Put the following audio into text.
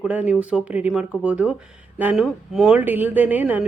ಕೂಡ ನೀವು soap ready ಮಾಡ್ಕೋಬೋದು. ನಾನು ಮೋಲ್ಡ್ ಇಲ್ಲದೇ ನಾನು.